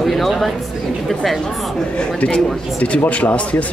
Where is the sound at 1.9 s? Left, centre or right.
Left.